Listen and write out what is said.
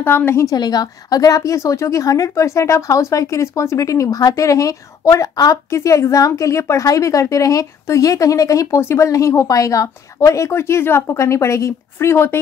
काम नहीं चलेगा। अगर आप ये सोचो कि 100% आप हाउसवाइफ की रिस्पॉन्सिबिलिटी निभाते रहें और आप किसी एग्जाम के लिए पढ़ाई भी करते रहें, तो ये कहीं ना कहीं पॉसिबल नहीं हो पाएगा। और एक और चीज़ जो आपको करनी पड़ेगी, फ्री होते।